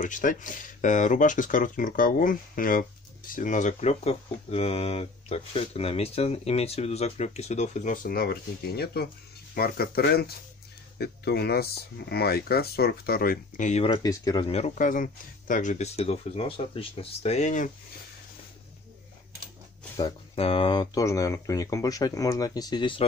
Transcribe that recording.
Прочитать. Рубашка с коротким рукавом, на заклепках. Так, все это на месте, имеется в виду заклепки, следов износа на воротнике нету. Марка Тренд. Это у нас майка, 42 европейский размер указан. Также без следов износа, отличное состояние. Так, тоже, наверное, к туникам больше можно отнести. Здесь.